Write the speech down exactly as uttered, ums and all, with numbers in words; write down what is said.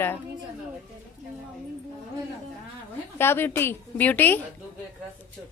क्या beauty beauty.